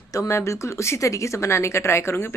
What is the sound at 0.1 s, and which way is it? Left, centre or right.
Speech, left.